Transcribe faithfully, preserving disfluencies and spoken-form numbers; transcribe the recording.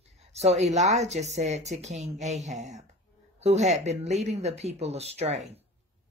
So Elijah said to King Ahab, who had been leading the people astray,